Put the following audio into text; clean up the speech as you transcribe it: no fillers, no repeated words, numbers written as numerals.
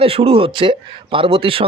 শুরু হচ্ছে পার্বতীর।